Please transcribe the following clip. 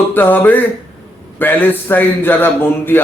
করতে হবে প্যালেস্তাইন যারা বন্দি।